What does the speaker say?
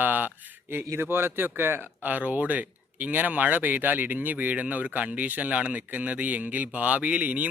ഇതുപോലത്തെയൊക്കെ road ഇങ്ങനെ മഴ പെയ്താൽ ഇടിഞ്ഞു വീഴുന്ന ഒരു കണ്ടീഷനിലാണ് നിൽക്കുന്നത് എങ്കിൽ ഭാവിയിൽ ഇനിയും.